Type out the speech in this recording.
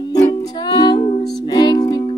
Your toes makes me.